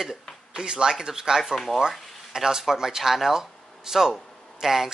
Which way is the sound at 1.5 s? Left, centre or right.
Centre.